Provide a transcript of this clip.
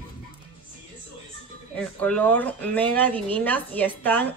El color mega divinas y están